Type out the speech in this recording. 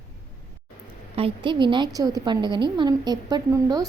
అయితే వినాయక చవితి పండుగని మనం ఎప్పటి నుండో.